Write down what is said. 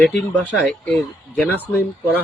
Latin ভাষায় এর genus name করা।